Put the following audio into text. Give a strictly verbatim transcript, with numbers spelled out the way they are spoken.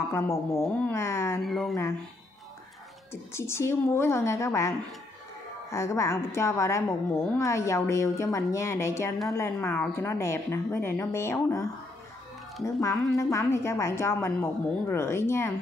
Hoặc là một muỗng à, luôn nè, chút xíu muối thôi nha các bạn. À, các bạn cho vào đây một muỗng dầu điều cho mình nha, để cho nó lên màu cho nó đẹp nè, với lại nó béo nữa. Nước mắm, nước mắm thì các bạn cho mình một muỗng rưỡi nha.